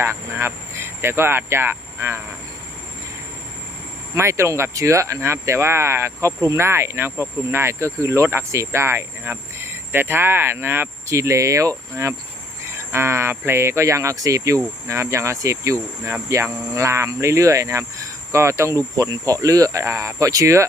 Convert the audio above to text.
างนะครับ แต่ก็อาจจะ ไม่ตรงกับเชื้อนะครับ แต่ว่าครอบคลุมได้นะครับครอบคลุมได้ก็คือลดอักเสบได้นะครับ แต่ถ้านะครับฉีดแล้วนะครับ แผลก็ยังอักเสบอยู่นะครับยังอักเสบอยู่นะครับยังลามเรื่อยๆนะครับ ก็ต้องดูผลเพาะเลือดเพาะเชื้อ